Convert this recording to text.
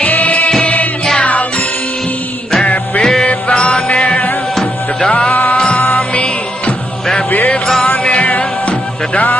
မြဝီ သဗ္ဗေသာနေတဒါမိ သဗ္ဗေသာနေတဒါ။